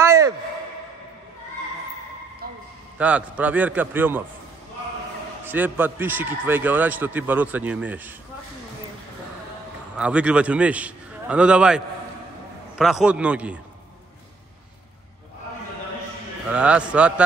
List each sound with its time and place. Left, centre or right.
0.0 s a sound: centre
2.4 s a sound: right
3.0 s a man's voice: centre
5.4 s a man's voice: centre
9.9 s a man's voice: centre
16.4 s a man's voice: centre